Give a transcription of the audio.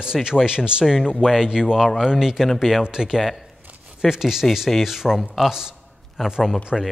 Situation soon where you are only going to be able to get 50 cc's from us and from Aprilia.